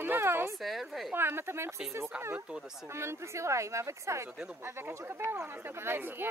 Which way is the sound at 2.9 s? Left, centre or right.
Right.